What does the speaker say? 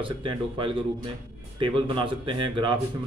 सकते हैं doc file के रूप में, टेबल बना सकते हैं, ग्राफ इसमें।